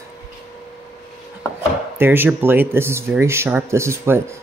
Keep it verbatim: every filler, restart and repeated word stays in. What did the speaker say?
There's your blade. This is very sharp. This is what